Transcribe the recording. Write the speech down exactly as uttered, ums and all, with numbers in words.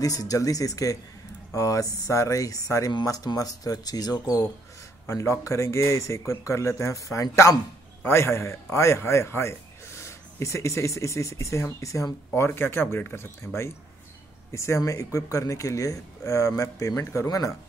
जल्दी से जल्दी से इसके आ, सारे सारी मस्त मस्त चीज़ों को अनलॉक करेंगे। इसे इक्विप कर लेते हैं। फैंटम, आय हाय हाय आय हाय हाय। इसे इसे इसे इसे इसे, इसे हम इसे हम और क्या क्या अपग्रेड कर सकते हैं भाई। इसे हमें इक्विप करने के लिए आ, मैं पेमेंट करूँगा ना।